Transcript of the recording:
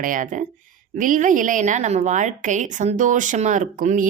கிடையாது. வில்வ இலைனா நம்ம வாழ்க்கை சந்தோஷமாக இருக்கும்.